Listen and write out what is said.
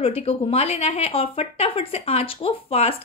रोटी को घुमा लेना है और फटाफट से आंच को फास्ट।